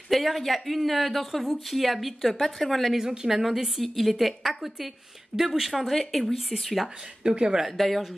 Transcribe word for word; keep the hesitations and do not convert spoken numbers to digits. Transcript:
D'ailleurs, il y a une d'entre vous qui habite pas très loin de la maison qui m'a demandé s'il était à côté de Boucherie André. Et oui, c'est celui-là. Donc euh, voilà, d'ailleurs, je vous